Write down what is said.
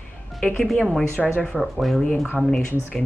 It could be a moisturizer for oily and combination skin.